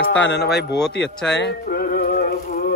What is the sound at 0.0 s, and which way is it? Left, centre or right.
Speech, left.